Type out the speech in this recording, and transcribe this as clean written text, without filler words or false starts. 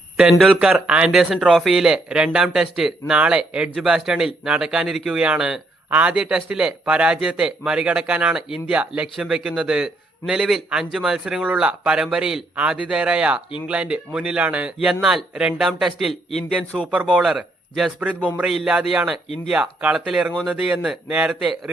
Tendulkar Anderson ട്രോഫിയിലെ രണ്ടാം test നാളെ എഡ്ജ്ബാസ്റ്റണിൽ നടക്കാനിരിക്കുകയാണ്. ആദ്യ ടെസ്റ്റിലെ പരാജയത്തെ മറികടക്കാനാണ് ഇന്ത്യ ലക്ഷ്യം വെക്കുന്നത്. നിലവിൽ 5 മത്സരങ്ങളുള്ള പരമ്പരയിൽ ആതിഥേയരായ ഇംഗ്ലണ്ട് മുന്നിലാണ്. എന്നാൽ രണ്ടാം ടെസ്റ്റിൽ Indian super bowler Jasprit ബുംറയില്ലാതെയാണ് India കളത്തിലിറങ്ങുന്നത് എന്ന് നേരത്തെ.